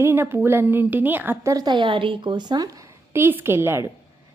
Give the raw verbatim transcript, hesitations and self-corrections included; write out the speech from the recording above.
మిగిలిన పూలన్నింటినీ అత్తరు తయారీ కోసం తీసుకెళ్ళాడు.